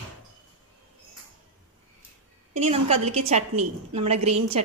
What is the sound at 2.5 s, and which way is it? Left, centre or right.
A woman's voice, centre.